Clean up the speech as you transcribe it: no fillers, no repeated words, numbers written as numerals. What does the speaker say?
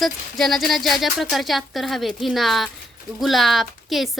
ज्यांना ज्यांना ज्या ज्या प्रकारचे अत्तर हवेत, हिना, गुलाब, केसर.